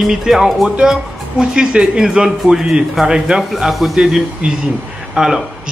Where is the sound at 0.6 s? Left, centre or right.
Centre.